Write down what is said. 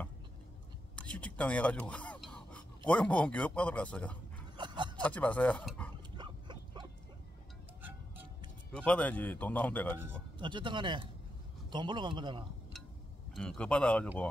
실직당해가지고 고용보험 교육 받으러 갔어요. 찾지 마세요. 그거 받아야지 돈 나온대 가지고. 어쨌든 간에 돈 벌러 간 거잖아. 응, 그거 받아가지고.